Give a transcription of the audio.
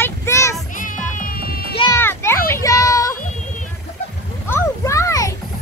Like this. Yeah, there we go. All right.